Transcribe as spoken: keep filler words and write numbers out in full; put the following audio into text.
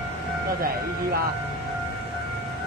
多谢一七八。